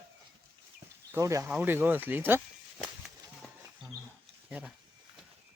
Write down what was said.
कवडे आवडे गवसले इथं. हेरा.